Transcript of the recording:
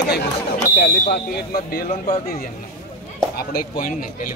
પહેલી 5 મિનિટમાં બે લોન પાડી દીધી એમને. આપણે એક પોઈન્ટ નહીં. પહેલી.